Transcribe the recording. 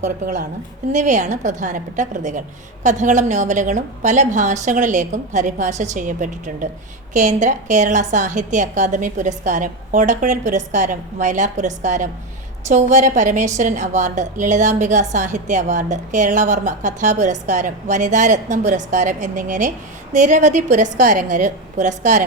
കുറിപ്പുകളാണ്. എന്നിവയാണ് പ്രധാനപ്പെട്ട കൃതികൾ. കഥകളും നോവലുകളും പല ഭാഷകളിലേക്കും പരിഭാഷ ചെയ്യപ്പെട്ടിട്ടുണ്ട്. കേന്ദ്ര കേരള സാഹിത്യ അക്കാദമി പുരസ്കാരം, ഓടക്കുഴൽ പുരസ്കാരം, വയലാർ പുരസ്കാരം, ചൊവ്വര പരമേശ്വരൻ അവാർഡ്, ലളിതാംബിക സാഹിത്യ അവാർഡ്, കേരളവർമ്മ കഥാപുരസ്കാരം, വനിതാരത്നം പുരസ്കാരം എന്നിങ്ങനെ നിരവധി പുരസ്കാരങ്ങളും.